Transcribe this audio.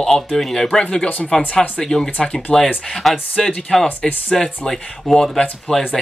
Of doing, you know. Brentford have got some fantastic young attacking players, and Sergi Canos is certainly one of the better players they